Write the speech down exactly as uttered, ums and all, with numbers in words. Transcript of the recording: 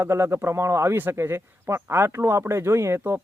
અલગ પ્રમાણો આવી શકે છે, પણ આટલું આપણે જોઈએ તો.